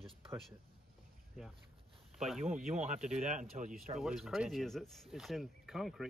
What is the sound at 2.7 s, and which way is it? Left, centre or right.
Speech, right.